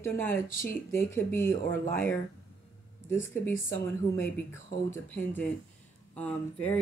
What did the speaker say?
They're not a cheat, they could be, or a liar. This could be someone who may be codependent, very.